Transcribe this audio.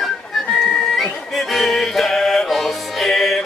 Vi bygger oss en.